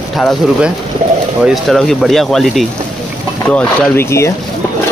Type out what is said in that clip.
1800 रुपये। और इस तरह की बढ़िया क्वालिटी 2000 बिकी है।